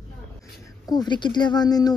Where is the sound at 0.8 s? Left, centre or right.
Centre.